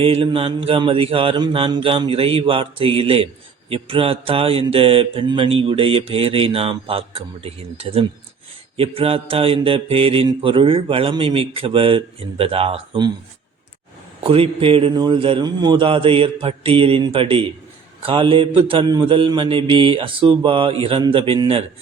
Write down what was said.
மேலும் 4ஆம் அதிகாரம் 4ஆம் இறை வார்த்தையிலே எப்ராத்தா என்ற பெண்மணியுடைய பெயரை நாம் பார்க்க முடிகின்றது. எப்ராத்தா என்ற பெயரின் பொருள் வளமை மிக்கவர் என்பதாகும். குறிப்பேடு நூல் தரும் மூதாதையர் பட்டியலின்படி காலேபு தன் முதல் மனைவி அசூபா இறந்த பின்னர்.